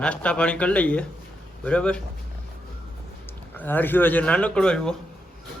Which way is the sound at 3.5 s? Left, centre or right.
Centre.